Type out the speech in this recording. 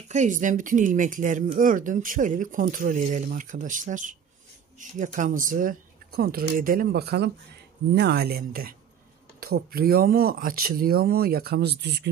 Arka yüzden bütün ilmeklerimi ördüm. Şöyle bir kontrol edelim arkadaşlar. Şu yakamızı kontrol edelim bakalım ne alemde. Topluyor mu, açılıyor mu, yakamız düzgün.